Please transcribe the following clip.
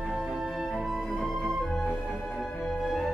(no speech)